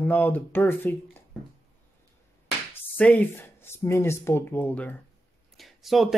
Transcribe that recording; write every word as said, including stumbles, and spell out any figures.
Now the perfect safe mini spot welder. So.